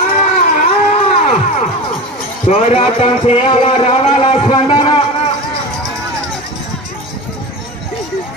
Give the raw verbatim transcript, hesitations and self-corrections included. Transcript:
పోరాటం చేయాలా రావాలా స్పందన.